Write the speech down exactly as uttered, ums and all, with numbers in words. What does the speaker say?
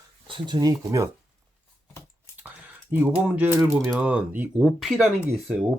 천천히 보면 이 오 번 문제를 보면 이 오피라는 게 있어요.